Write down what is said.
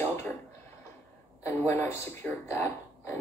Shelter. And when I've secured that, and